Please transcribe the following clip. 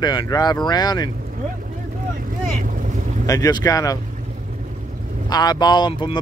Doing drive around and just kind of eyeball them from the